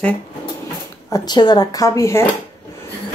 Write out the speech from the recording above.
अच्छे से रखा भी है।